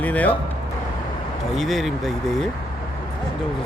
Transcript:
열리네요. 자, 2대1입니다. 2대1. 신정우.